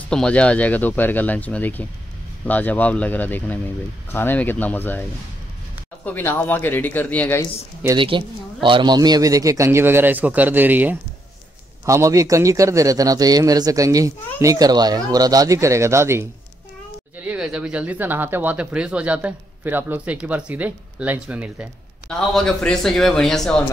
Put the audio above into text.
तो मज़ा आ जाएगा दोपहर का लंच में। देखिए लाजवाब लग रहा है देखने में भाई, खाने में कितना मज़ा आएगा। आपको भी नहा वहा के रेडी कर दिए गाइस, ये देखिए। और मम्मी अभी देखिए कंघी वगैरह इसको कर दे रही है। हम अभी कंघी कर दे रहे थे ना, तो ये मेरे से कंघी नहीं करवाया, पूरा दादी करेगा दादी। तो चलिए गाइस अभी जल्दी से नहाते वहाते फ्रेश हो जाते हैं, फिर आप लोग से एक ही बार सीधे लंच में मिलते हैं। नहा वहा के फ्रेश हो गया बढ़िया से और।